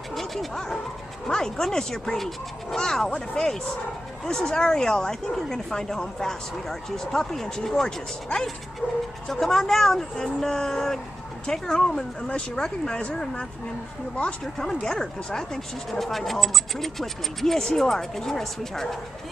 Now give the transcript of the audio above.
Yes, you are. My goodness, you're pretty. Wow, what a face. This is Ariel. I think you're going to find a home fast, sweetheart. She's a puppy and she's gorgeous, right? So come on down and take her home, and unless you recognize her, and if you lost her, come and get her, because I think she's going to find a home pretty quickly. Yes, you are, because you're a sweetheart.